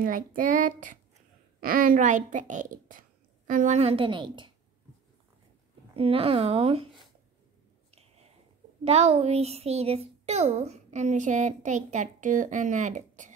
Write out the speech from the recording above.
Like that, and write the 8 and 108. Now we see this 2, and we should take that 2 and add it.